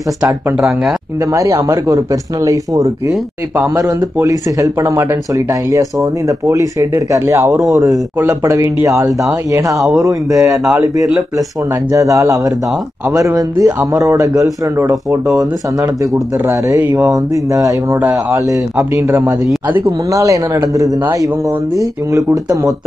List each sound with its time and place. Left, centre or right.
0.6 s speech: centre
1.2 s speech: right
11.9 s speech: right
16.4 s speech: right
16.9 s speech: right